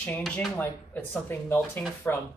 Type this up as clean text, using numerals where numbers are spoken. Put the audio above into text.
Changing, like it's something melting from.